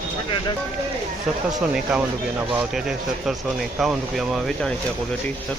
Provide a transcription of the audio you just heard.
1751 રૂપિયાના ભાવ થયા છે. 1751 રૂપિયામાં વેચાણી છે ક્વોલિટી.